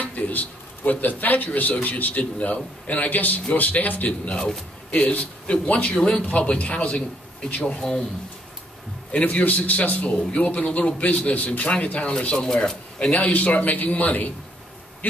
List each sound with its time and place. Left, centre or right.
0.0 s a man's voice: left; by 8.0 s centre
9.1 s a man's voice: left
12.4 s speech: centre
13.1 s a man's voice: left